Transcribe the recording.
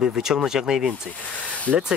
Wyciągnąć jak najwięcej. Lecę.